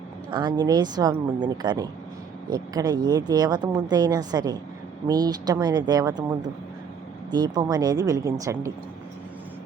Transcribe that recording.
ఆంజనేయ స్వామి ముందుని కానీ, ఎక్కడ ఏ దేవత ముందైనా సరే మీ ఇష్టమైన దేవత ముందు దీపం అనేది వెలిగించండి.